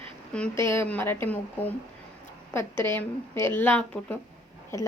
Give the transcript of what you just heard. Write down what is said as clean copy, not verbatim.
ಮತ್ತು ಮರಾಠಿ ಮೊಗ್ಗು, ಪತ್ರೆ ಎಲ್ಲ ಹಾಕ್ಬಿಟ್ಟು ಎಲ್ಲ.